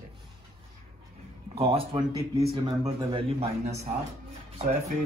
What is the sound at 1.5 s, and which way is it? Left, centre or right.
A man's voice, centre.